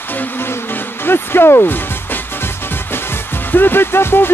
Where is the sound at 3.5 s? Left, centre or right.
Left.